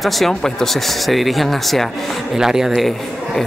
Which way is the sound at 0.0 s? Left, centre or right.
Centre.